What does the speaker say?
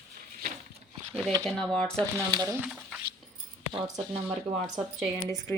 ఇదైతే నా WhatsApp number. WhatsApp నెంబర్కి వాట్సాప్ చేయండి. స్క్రీన్.